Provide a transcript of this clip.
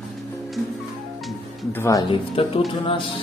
Два лифта тут у нас.